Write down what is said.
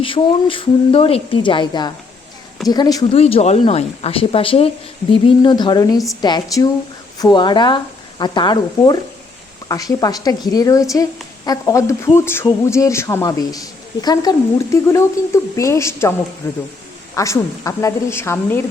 ভীষণ সুন্দর একটি জায়গা, যেখানে শুধুই জল নয়, আশেপাশে বিভিন্ন ধরনের স্ট্যাচু, ফোয়ারা, আর তার ওপর আশেপাশটা ঘিরে রয়েছে এক অদ্ভুত সবুজের সমাবেশ। এখানকার মূর্তিগুলোও কিন্তু বেশ চমকপ্রদ। আসুন আপনাদের এই সামনের।